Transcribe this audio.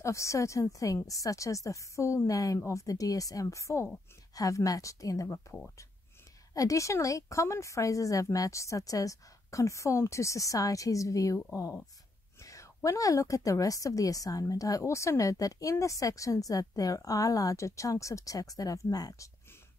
Of certain things, such as the full name of the DSM-4, have matched in the report. Additionally, common phrases have matched, such as conform to society's view of. When I look at the rest of the assignment, I also note that in the sections that there are larger chunks of text that have matched.